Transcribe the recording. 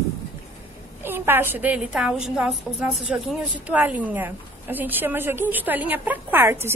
E embaixo dele tá os nossos joguinhos de toalhinha. A gente chama joguinho de toalhinha pra quartos.